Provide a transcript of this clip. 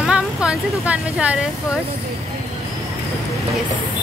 हम कौन से दुकान में जा रहे हैं फर्स्ट? यस।